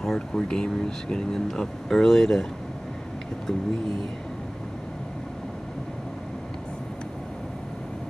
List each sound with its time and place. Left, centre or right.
0.0 s speech: centre